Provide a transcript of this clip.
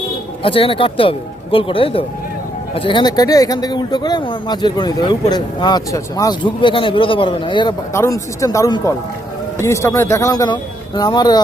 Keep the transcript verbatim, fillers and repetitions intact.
আচ্ছা, এখানে কাটতে হবে গোল করে, তাই তো? আচ্ছা, এখানে কেটে এখান থেকে উল্টো করে মা- মাছ বের করে নিতে হবে উপরে। আচ্ছা আচ্ছা, মাছ ঢুকবে এখানে, বেরোতে পারবে না। এর দারুণ সিস্টেম, দারুণ কল। এই জিনিসটা আপনাদের দেখালাম কেন? আমার।